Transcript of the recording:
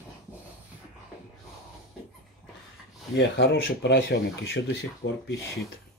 Не, хороший поросенок, еще до сих пор пищит.